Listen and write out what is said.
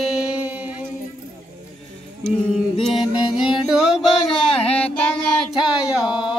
ᱫᱤᱱ ᱰᱩᱵᱟᱹᱝ ᱦᱮᱛᱟᱝ ᱪᱷᱟᱭᱚ।